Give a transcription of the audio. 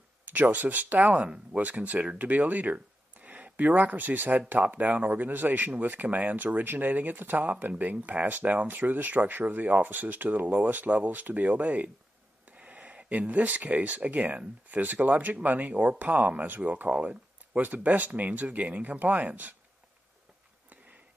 Joseph Stalin was considered to be a leader. Bureaucracies had top-down organization with commands originating at the top and being passed down through the structure of the offices to the lowest levels to be obeyed. In this case, again, physical object money, or POM as we'll call it, was the best means of gaining compliance.